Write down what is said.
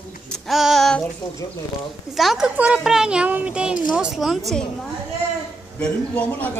Не знам какво да правя, нямам идея, но слънце има. Benim babamın.